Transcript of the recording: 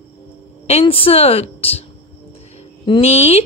Insert. Neat.